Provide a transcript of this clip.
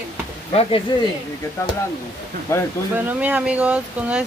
Va que sí. ¿De qué está hablando? Bueno, mis amigos, con esto.